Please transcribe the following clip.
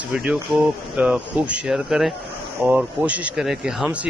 Video को खूब share करें और कोशिश करें कि हमसे।